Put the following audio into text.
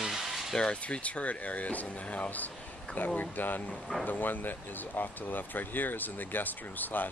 There are three turret areas in the house that we've done. The one that is off to the left right here is in the guest room slash